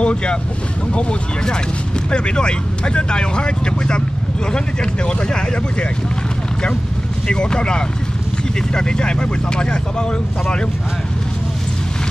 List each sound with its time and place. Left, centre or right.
0.0 s speech: left
2.0 s speech: left
7.2 s speech: left